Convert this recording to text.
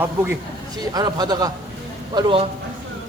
맛보기 시 하나 받아가. 빨리 와.